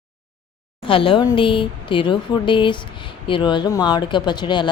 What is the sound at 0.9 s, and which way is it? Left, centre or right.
Speech, centre.